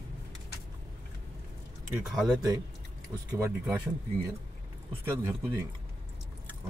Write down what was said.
ये खा लेते हैं, उसके बाद डिकाशन पियेंगे, उसके बाद घर को जाएंगे।